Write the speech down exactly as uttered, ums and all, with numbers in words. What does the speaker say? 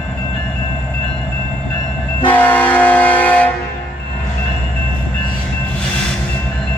(no speech)